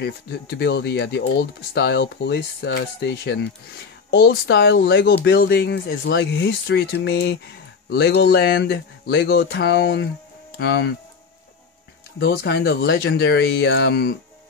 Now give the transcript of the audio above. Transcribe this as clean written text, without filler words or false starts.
To build the old style police station. Old style Lego buildings is like history to me. Legoland, Lego Town, those kind of legendary.